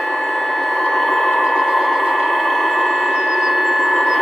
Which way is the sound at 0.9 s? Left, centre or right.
Centre.